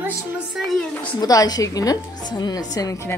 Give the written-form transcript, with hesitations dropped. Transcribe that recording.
Mısır yemiş. Bu da Ayşegül'ün. Seninkine.